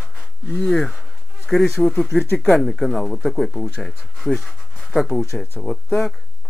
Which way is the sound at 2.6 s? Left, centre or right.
Centre.